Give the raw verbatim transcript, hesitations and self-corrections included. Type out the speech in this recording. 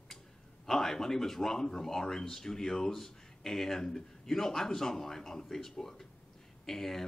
Hi, my name is Ron from R M Studios, and you know, I was online on Facebook, and